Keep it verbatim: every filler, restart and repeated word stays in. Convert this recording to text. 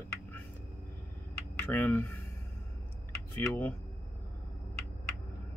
Trim, fuel.